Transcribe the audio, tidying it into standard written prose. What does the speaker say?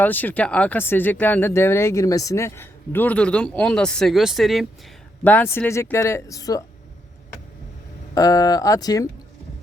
Çalışırken arka sileceklerin de devreye girmesini durdurdum. Onu da size göstereyim. Ben sileceklere su atayım.